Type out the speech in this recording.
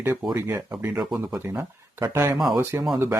போறீங்க அப்படின்றப்போ வந்து பாத்தீங்கன்னா கட்டாயமா அவசியமா வந்து.